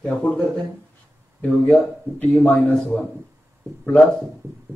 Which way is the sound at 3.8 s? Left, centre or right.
Centre.